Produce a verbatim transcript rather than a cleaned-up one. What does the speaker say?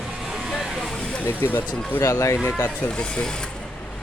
দেখতে পাচ্ছেন পুরা লাইনে কাজ চলতেছে।